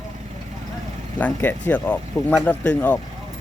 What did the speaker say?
หลังแกะเชือกออกผูกมัดรัดตึงออก